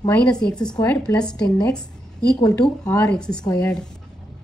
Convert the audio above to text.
Minus x squared plus 10x equal to r x squared.